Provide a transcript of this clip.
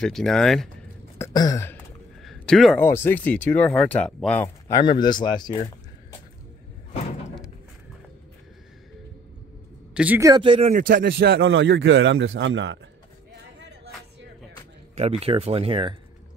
59. Two-door, oh, 60, two-door hardtop. Wow, I remember this last year. Did you get updated on your tetanus shot? Oh, no, you're good. I'm not. Yeah, I had it last year, apparently. Got to be careful in here.